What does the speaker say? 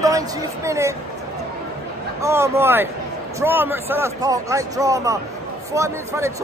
90th minute. Oh my. Drama at Selhurst Park, late drama. 5 minutes added.